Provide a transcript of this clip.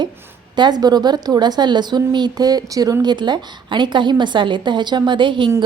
त्याचबरोबर थोडासा लसूण मी इथे चिरून घेतला आहे आणि काही मसाले. तर ह्याच्यामध्ये हिंग.